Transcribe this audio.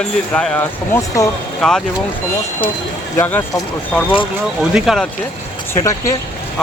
সমস্ত কাজ এবং সমস্ত জায়গায় সর্ব অধিকার আছে, সেটাকে।